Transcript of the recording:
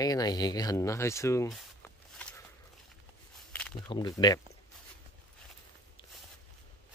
Cái này thì cái hình nó hơi sương, nó không được đẹp.